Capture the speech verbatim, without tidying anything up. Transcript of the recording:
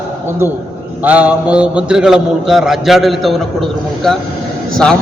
ಒಂದು ಆ ಮ- ಮಂತ್ರಿಗಳ ಮೂಲಕ ರಾಜ್ಯಾಡಳಿತವನ್ನು ಕೊಡೋದ್ರ ಮೂಲಕ ಸಾಮ.